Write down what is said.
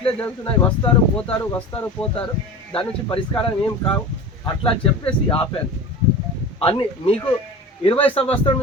జరుగుతున్నాయి, వస్తారు పోతారు, వస్తారు పోతారు, దాని నుంచి పరిష్కారం ఏం కావు అట్లా చెప్పేసి ఆపాను. అన్ని మీకు 20 సంవత్సరం.